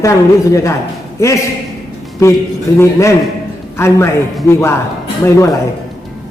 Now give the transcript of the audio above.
ตั้งลิ้นสุญญากาศ H ปิดสนิทแน่น อันใหม่ดีกว่าไม่รั่วไหล